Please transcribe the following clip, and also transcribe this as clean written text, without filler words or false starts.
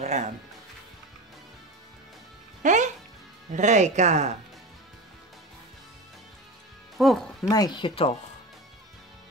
Raam. Hé? Rijka. Och, meisje toch.